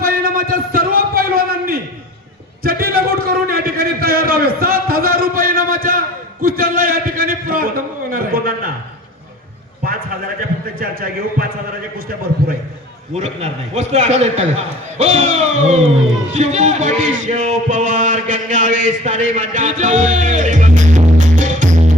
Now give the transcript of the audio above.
इनामाच्या सर्व पैलवानांनी चड्डी लगोट करून या ठिकाणी तयार राहावे. 7000 रुपये इनामाच्या कुस्त्यांना या ठिकाणी प्रारंभ होणार आहे. मुकुंदांना 5000च्या फक्त चर्चा घेऊ. 5000च्या कुस्त्या भरपूर आहेत, उरकणार नाही. चालेल चालेल. हो. शंभू पाटील. केशव पवार, गंगावेस तालीम. विजय!